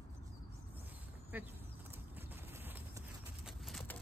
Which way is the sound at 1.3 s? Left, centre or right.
Centre.